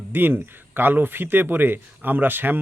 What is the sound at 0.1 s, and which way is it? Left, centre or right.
Speech, right.